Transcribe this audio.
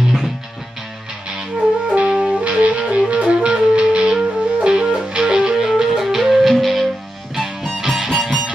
(no speech)